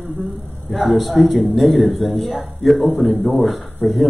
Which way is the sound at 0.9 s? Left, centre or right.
Centre.